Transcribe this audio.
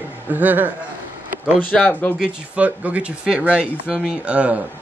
Go shop, go get your fit right, you feel me?